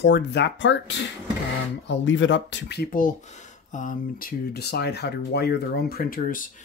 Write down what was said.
That part. I'll leave it up to people to decide how to wire their own printers.